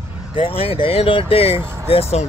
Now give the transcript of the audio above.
The end of the day, there's some.